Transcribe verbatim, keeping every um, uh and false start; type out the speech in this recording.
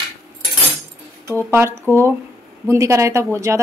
तो पार्थ को बूंदी का रायता बहुत ज़्यादा।